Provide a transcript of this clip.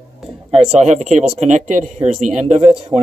All right, so I have the cables connected. Here's the end of it. When